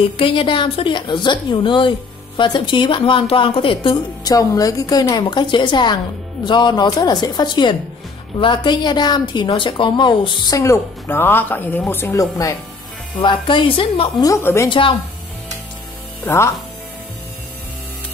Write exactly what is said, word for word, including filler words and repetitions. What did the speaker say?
Cây nha đam xuất hiện ở rất nhiều nơi và thậm chí bạn hoàn toàn có thể tự trồng lấy cái cây này một cách dễ dàng do nó rất là dễ phát triển. Và cây nha đam thì nó sẽ có màu xanh lục. Đó, các bạn nhìn thấy màu xanh lục này. Và cây rất mọng nước ở bên trong. Đó.